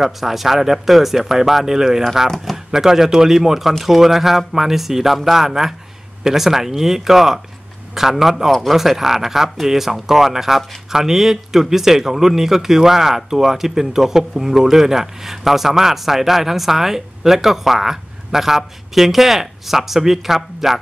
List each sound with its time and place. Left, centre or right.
0.0 s speech: centre
2.2 s speech: centre
2.5 s speech: centre